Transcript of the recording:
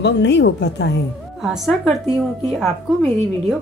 नहीं हो पाता है। आशा करती हूँ कि आपको मेरी वीडियो।